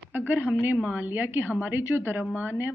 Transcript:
अगर हमने मान लिया कि हमारे जो द्रव्यमान है।